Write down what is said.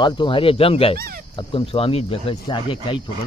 बाल तुम्हारे जम गए, अब तुम स्वामी देखो इसके आगे कई टुकड़ा।